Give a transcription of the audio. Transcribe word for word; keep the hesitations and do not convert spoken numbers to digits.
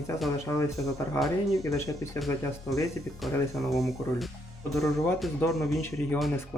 Залишалися за Таргарієнів і лише після взяття столиці підкорилися новому королю. Подорожувати з Дорну в інші регіони складно.